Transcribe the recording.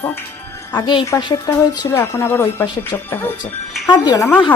আগে এই পাশেরটা হয়েছিল, এখন আবার ওই পাশের চোখটা হয়েছে। হাত দিও না মা।